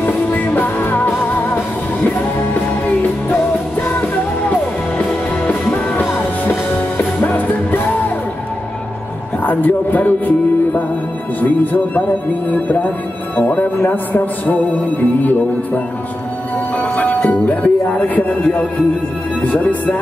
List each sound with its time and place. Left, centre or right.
0.0 s music: left
5.5 s music: left
9.4 s a man's voice: left
16.7 s music: left
19.4 s a man's voice: left